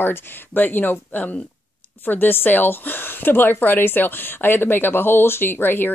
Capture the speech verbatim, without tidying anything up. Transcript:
But, you know, um, for this sale, the Black Friday sale, I had to make up a whole sheet right here.